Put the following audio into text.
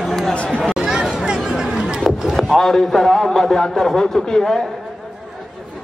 और इस तरह मध्यांतर हो चुकी है।